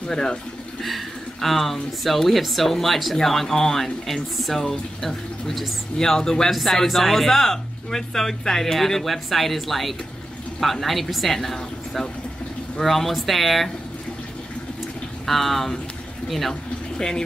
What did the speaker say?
What else? So we have so much going on, and so we just, y'all, the website is almost up. We're so excited. Yeah, the website is like about 90% now, so we're almost there. You know, can't even.